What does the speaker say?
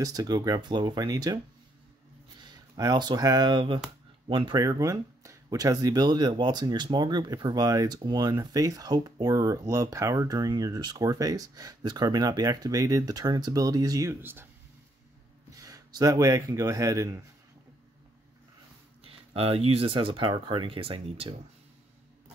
This to go grab Flo if I need to. I also have one Prayer Gwen, which has the ability that while it's in your small group, it provides one faith, hope, or love power during your score phase. This card may not be activated the turn its ability is used. So that way I can go ahead and use this as a power card in case I need to.